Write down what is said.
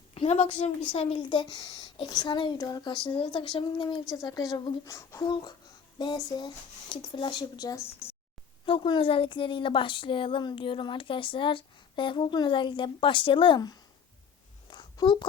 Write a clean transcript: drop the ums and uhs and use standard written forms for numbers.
Merhaba arkadaşlar, bugün sizlerle birlikte efsane video arkadaşlar. Evet arkadaşlar, bugün ne yapacağız arkadaşlar? Bugün Hulk vs Kid Flash yapacağız. Hulk'un özellikleriyle başlayalım diyorum arkadaşlar. Ve Hulk'un özellikleriyle başlayalım. Hulk.